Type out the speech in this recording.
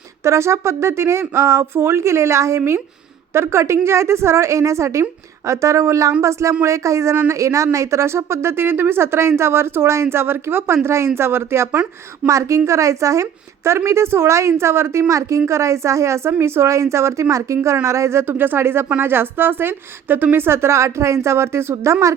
तर अशा पद्धतीने फोल्ड केलेलं आहे मी. तर कटिंग जे आहे ते सरळ येण्यासाठी, तर लांब असल्यामुळे काही जणांना येणार नाही. तर अशा पद्धतीने तुम्ही 17 इंचावर, 16 इंचावर किंवा 15 इंचावरती आपण मार्किंग करायचं आहे. तर मी ते 16 इंचावरती मार्किंग करायचं आहे, असं मी 16 इंचावरती मार्किंग करणार आहे. जर तुमच्या साडीचा पन्ना जास्त असेल तर तुम्ही 17-18 इंचावरती सुद्धा मार्किंग.